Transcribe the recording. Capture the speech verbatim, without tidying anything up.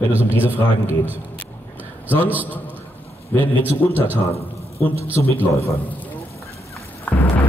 Wenn es um diese Fragen geht. Sonst werden wir zu Untertanen und zu Mitläufern.